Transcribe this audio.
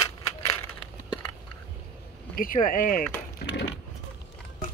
Get you an egg.